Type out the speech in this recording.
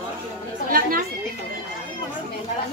Wala na.